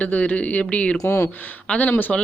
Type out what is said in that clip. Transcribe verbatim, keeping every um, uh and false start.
எப்படி இருக்கும், அதை நம்ம சொல்ல.